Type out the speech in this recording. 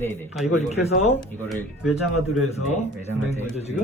네네. 아, 이걸 이렇게 해서 이거를 외장하드로 해서 네, 외장하드. 보낸 거죠, 지금?